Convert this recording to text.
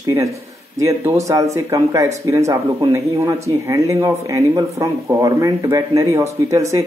जी 2 साल से कम का एक्सपीरियंस आप लोग को नहीं होना चाहिए। Handling of animal from government veterinary hospital से।